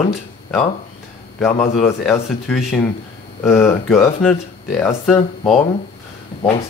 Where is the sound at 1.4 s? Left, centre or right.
Centre.